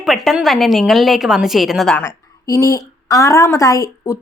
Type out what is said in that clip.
പെട്ടെന്ന് തന്നെ നിങ്ങളിലേക്ക് വന്നു ചേരുന്നതാണ്. ഇനി ആറാമതായി.